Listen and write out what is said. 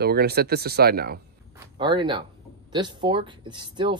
So we're gonna set this aside now. Alrighty now, this fork is still